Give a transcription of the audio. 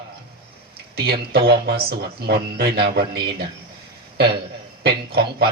เตรียมตัวมาสวดมนต์ด้วยนะวันนี้นะ เป็นของขวัญ